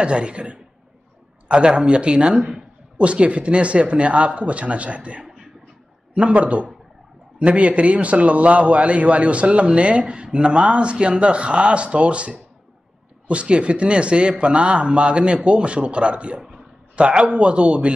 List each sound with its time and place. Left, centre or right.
0.0 s a man's voice: right